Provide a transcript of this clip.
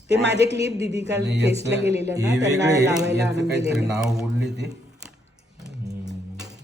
ते माझे क्लिप दीदी काल नाही, फेस्टला गेलेल्या ना, त्यांना हे वेगळे आहे, याचं लावायला आणून दिलेले. काहीतरी नाव बोलले ते.